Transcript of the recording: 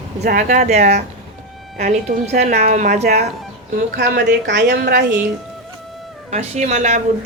जागा द्या आणि तुमचं नाव माझ्या मुखामध्ये कायम राहील अशी मला बुद्धी.